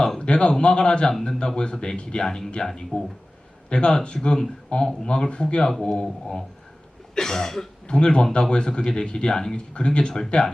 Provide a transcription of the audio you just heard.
내가 음악을 하지 않는다고 해서 내 길이 아닌 게 아니고 내가 지금 음악을 포기하고 뭐야, 돈을 번다고 해서 그게 내 길이 아닌 게 그런 게 절대 아니에요.